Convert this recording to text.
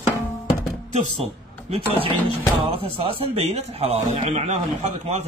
تفصل. من ترجعين شوف حرارتها أساسا بينت الحرارة، يعني معناها المحرك مالتها.